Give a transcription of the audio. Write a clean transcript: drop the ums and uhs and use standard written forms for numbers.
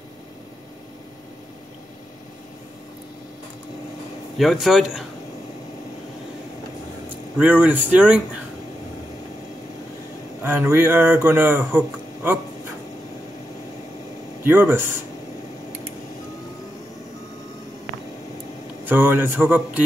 The outside, rear wheel steering, and we are gonna hook up the Aurbis. So let's hook up the